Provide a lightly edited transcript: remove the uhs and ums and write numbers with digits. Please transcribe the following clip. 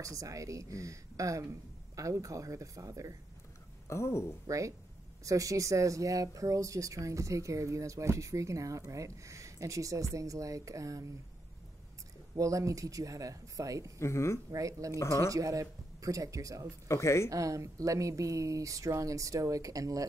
Society. I would call her the father. Oh. Right? So she says, yeah, Pearl's just trying to take care of you. That's why she's freaking out, right? And she says things like, well, let me teach you how to fight, right? Let me teach you how to protect yourself. Okay. Let me be strong and stoic and let